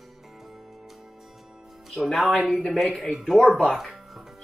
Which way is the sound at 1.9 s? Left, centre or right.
Centre.